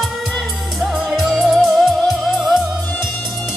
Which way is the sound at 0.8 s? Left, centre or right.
Centre.